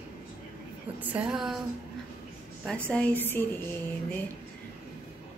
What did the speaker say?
Hotel, Pasay City.